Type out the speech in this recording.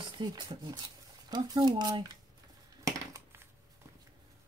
Stick. Don't know why.